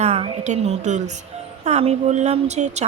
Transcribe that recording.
না, এটা নুডলস। তা আমি বললাম যে।